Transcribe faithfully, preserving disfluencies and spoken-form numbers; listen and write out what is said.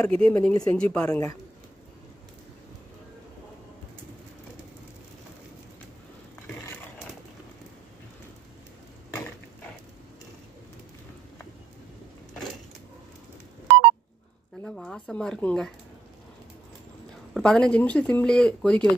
இருக்குது. இதே மாதிரி நீங்களும் செஞ்சு பாருங்கள். நல்லா வாசமாக இருக்குங்க. ஒரு பதினஞ்சு நிமிஷம் சிம்லேயே கொதிக்க வச்சு.